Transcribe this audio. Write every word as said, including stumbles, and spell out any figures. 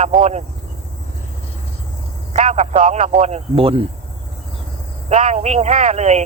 บน เก้ากับสองนะบน บน ล่างวิ่งห้าเลย